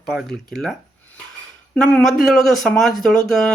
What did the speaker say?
ತಪ್ಪಾಗಲಿಕ್ಕಿಲ್ಲ. ನಮ್ಮ ಮಧ್ಯದೊಳಗೆ ಸಮಾಜದೊಳಗೆ.